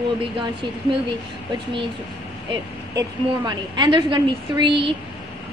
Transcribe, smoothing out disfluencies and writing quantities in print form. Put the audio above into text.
Will be going to see this movie, which means it's more money. And there's going to be three.